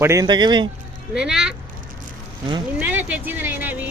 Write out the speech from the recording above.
పడి ఇంతకివి? నేనా? నిన్ననే తెచ్చింది నైనా.